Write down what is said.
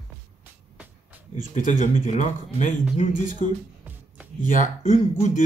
Peut-être ils ont mis de l'encre, mais ils nous disent que il y a une goutte de